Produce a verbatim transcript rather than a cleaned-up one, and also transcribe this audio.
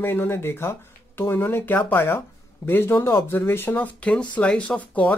में इन्होंने देखा तो इन्होंने क्या पाया, based on the observation of thin slice of cork.